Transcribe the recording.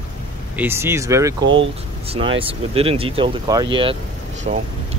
AC is very cold. It's nice. We didn't detail the car yet, so.